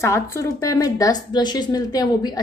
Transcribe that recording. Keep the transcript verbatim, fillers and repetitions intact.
सात सौ रुपए में दस ब्रशेस मिलते हैं, वो भी।